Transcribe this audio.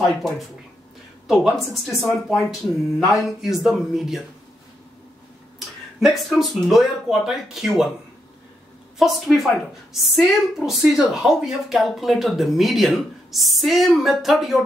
5.4. So 167.9 is the median. Next comes lower quartile Q1. First we find out same procedure how we have calculated the median, same method you have